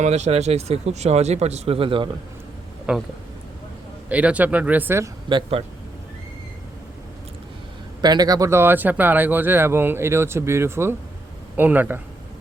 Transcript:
আমাদের সেরা সাইজ থেকে খুব সহজেই পারচেস করে ফেলতে পারবেন। ওকে, এটা হচ্ছে আপনার ড্রেসের ব্যাক পার্ট। প্যান্টের কাপড় দেওয়া আছে আপনার 2.5 গজের এবং এটা হচ্ছে বিউটিফুল ওড়নাটা।